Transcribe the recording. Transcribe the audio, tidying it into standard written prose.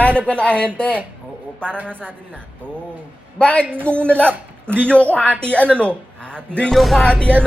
Hanap ka ng ahente. Oo, para nga sa atin lahat to. Bakit nung nalap, hindi nyo ako hatian ano? Hati Hindi nyo ako hatian.